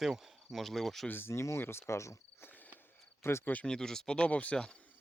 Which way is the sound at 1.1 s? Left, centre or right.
Left.